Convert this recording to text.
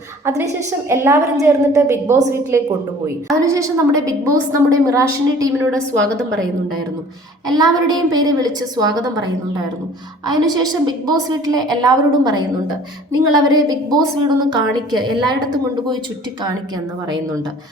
അതിനുശേഷം എല്ലാവരും ചേർന്നിട്ട് ബിഗ് ബോസ് വീട്ടിലേക്ക് കൊണ്ടുപോയി. അതിനുശേഷം നമ്മുടെ ബിഗ് ബോസ് നമ്മുടെ മിറാഷിന്റെ ടീമിനോട് സ്വാഗതം പറയുന്നുണ്ടായിരുന്നു. എല്ലാവരുടെയും പേര് വിളിച്ച് സ്വാഗതം പറയുന്നുണ്ടായിരുന്നു. അതിനുശേഷം ബിഗ് ബോസ് വീട്ടിലെ എല്ലാവരോടും പറയുന്നുണ്ട്, നിങ്ങൾ അവരെ ബിഗ് ബോസ് വീടൊന്ന് കാണിക്കുക, എല്ലായിടത്തും കൊണ്ടുപോയി ചുറ്റി കാണിക്കുക എന്ന് പറയുന്നുണ്ട്.